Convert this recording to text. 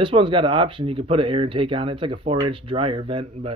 This one's got an option. You can put an air intake on it. It's like a 4-inch dryer vent, but